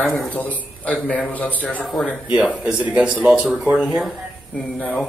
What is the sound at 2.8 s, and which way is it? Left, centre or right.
Speech, centre.